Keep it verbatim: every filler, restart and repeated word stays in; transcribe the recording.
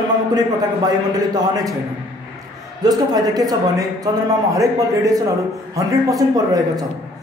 चन्द्रमामा कुनै प्रकारको वायुमण्डलीय तह नै छैन, जसको फाइदा के छ भने चन्द्रमामा हरेक पल रेडिएसनहरू हन्ड्रेड पर्सेन्ट परिरहेको छ।